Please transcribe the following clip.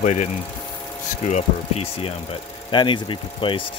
They didn't screw up her PCM, but that needs to be replaced.